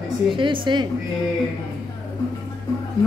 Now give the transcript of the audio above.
Sí. Sí, sí.